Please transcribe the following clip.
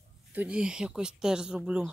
Тоді якось теж зроблю.